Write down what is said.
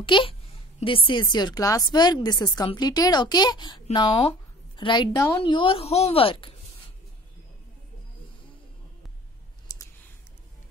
Okay, this is your classwork. This is completed. Okay, now write down your homework.